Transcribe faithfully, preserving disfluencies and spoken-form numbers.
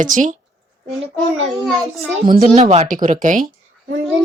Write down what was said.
మరచి వెనుకున్నవి మరిచి ముందున్న వాటి కొరకై. ముందు.